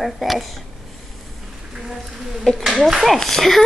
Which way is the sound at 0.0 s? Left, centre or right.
Centre.